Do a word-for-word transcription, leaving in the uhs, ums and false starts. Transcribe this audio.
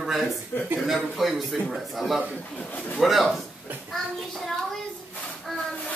Cigarettes and never play with cigarettes. I love it. What else? Um, you should always um,